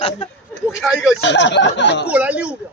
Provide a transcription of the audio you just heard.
我开一个过来6秒。